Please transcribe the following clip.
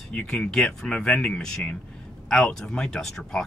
You can get from a vending machine out of my duster pocket.